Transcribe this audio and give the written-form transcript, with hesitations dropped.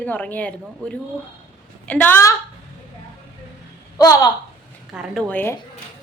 ഉറങ്ങിയായിരുന്നു. ഒരു എന്താ ഓ കറണ്ട് പോയേ.